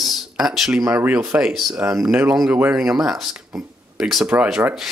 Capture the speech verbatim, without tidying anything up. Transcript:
Actually my real face, um, no longer wearing a mask. Big surprise, right?